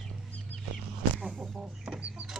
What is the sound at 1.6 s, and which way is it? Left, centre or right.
Chicken, centre.